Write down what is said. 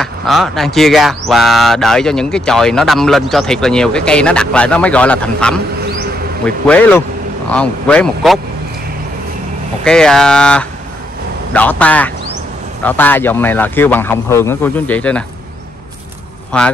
Đó, đang chia ra và đợi cho những cái chòi nó đâm lên cho thiệt là nhiều cái cây nó đặt lại nó mới gọi là thành phẩm. Nguyệt quế luôn. Đó, nguyệt quế một cốt. Một cái đỏ ta. Đỏ ta dòng này là kêu bằng hồng hường đó cô chú anh chị đây nè. Hoa.